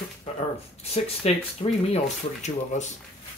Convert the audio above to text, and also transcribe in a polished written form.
Or 6 steaks, 3 meals for the two of us.